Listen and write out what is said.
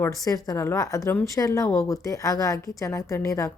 ಒಡೆಸಿರ್ತಾರಲ್ವ, ಅದ್ರ ಅಂಶ ಎಲ್ಲ ಹೋಗುತ್ತೆ. ಹಾಗಾಗಿ ಚೆನ್ನಾಗಿ ತಣ್ಣೀರು.